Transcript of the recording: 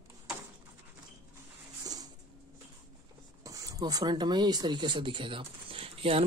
वो फ्रंट में ही इस तरीके से दिखेगा। ये।